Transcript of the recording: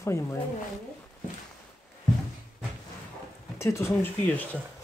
Fajnie mają. Ty, tu są drzwi jeszcze.